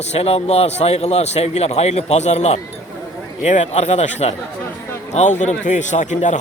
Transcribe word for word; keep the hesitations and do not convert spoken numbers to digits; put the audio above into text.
Selamlar, saygılar, sevgiler, hayırlı pazarlar. Evet arkadaşlar, Aldırım köyü sakinleri.